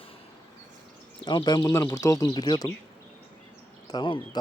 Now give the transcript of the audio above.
Ama ben bunların burada olduğunu biliyordum. Tamam mı?